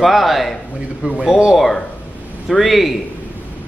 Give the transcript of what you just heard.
5, Winnie the Pooh wins. 4, 3.